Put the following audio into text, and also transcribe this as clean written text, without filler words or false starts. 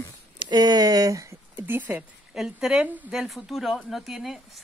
Dice, el tren del futuro no tiene